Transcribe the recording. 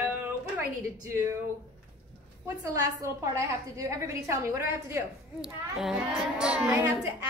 What do I need to do? What's the last little part I have to do? Everybody tell me, what do I have to do? I have to